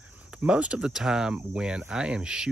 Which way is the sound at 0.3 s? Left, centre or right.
Centre.